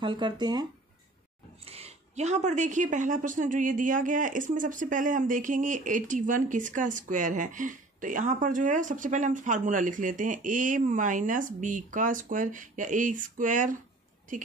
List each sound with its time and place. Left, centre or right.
0.0 s speech: centre